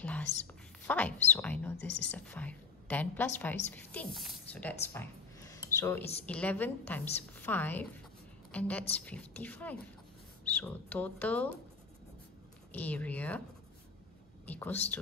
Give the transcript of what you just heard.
Plus 5. So I know this is a 5. 10 plus 5 is 15. So that's 5. So it's 11 times 5, and that's 55. So total area equals to